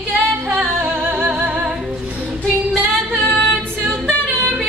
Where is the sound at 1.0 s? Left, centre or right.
Right.